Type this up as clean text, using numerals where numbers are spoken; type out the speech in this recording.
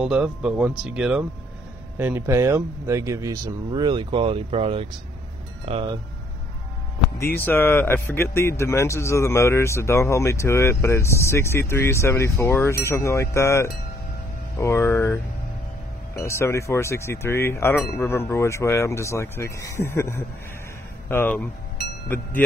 Hold of, but once you get them and you pay them, they give you some really quality products. These are, I forget the dimensions of the motors, so don't hold me to it, but it's 63 74s or something like that, or 74 63. I don't remember which way, I'm dyslexic. But